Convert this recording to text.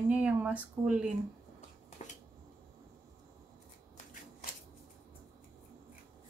Yang maskulin.